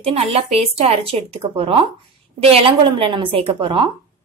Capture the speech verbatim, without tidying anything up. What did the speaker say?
நல்லா பேஸ்ட்டாக அரைச்சி எடுத்துக்க போகிறோம். இதை இளங்குழம்புல நம்ம சேர்க்க போகிறோம்.